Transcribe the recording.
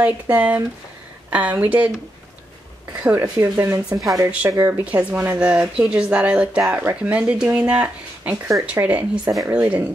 Like them. We did coat a few of them in some powdered sugar because one of the pages that I looked at recommended doing that, and Kurt tried it and he said it really didn't